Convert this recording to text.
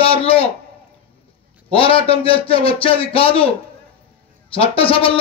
దారిలో పోరాటం చేస్తే వచ్చేది కాదు, చట్టసభల్లో.